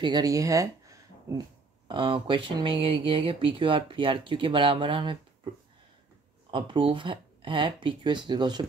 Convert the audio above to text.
Figure ये है, question में ये है कि PQR PRQ के बराबर हमें प्रूफ है PQS equals to।